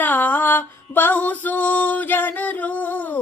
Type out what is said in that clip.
ಬಹು ಸುಜನರು.